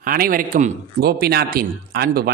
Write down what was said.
அனைவருக்கும் கோபிநாத்தின் அன்பு.